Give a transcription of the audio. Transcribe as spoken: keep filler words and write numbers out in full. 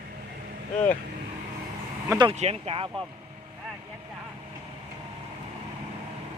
เออ มันต้องเขียนกาพร้อม อ่าเขียนจ้า